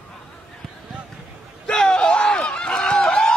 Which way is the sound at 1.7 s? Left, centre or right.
Centre.